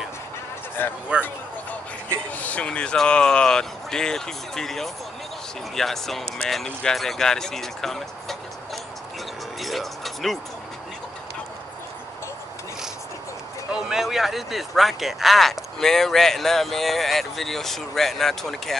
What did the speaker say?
Happy work. Shooting this dead people video. Shit be out soon, man. New guy that got a season coming. Yeah. New. Oh man, we out this bitch rocking out, man. Rat 9, man. At the video shoot, Rat 9 20K.